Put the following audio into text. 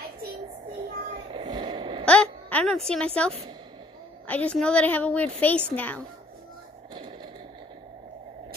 I don't see myself. I just know that I have a weird face now.